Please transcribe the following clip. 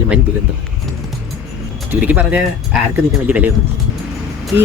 വൻ ദുരന്തം. ചുരുക്കി പറഞ്ഞാൽ ആർക്കും നിന്നെ വലിയ വിലയൊന്നും. ഈ.